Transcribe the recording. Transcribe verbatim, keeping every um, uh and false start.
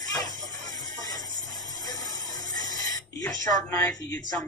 You get a sharp knife, you get something.